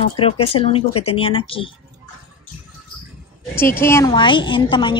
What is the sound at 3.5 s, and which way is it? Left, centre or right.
A woman's voice, centre.